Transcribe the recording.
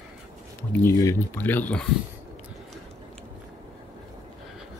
Под нее я не полезу.